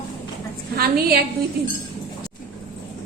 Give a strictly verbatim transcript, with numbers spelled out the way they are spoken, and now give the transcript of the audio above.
হানি এক দুই তিন।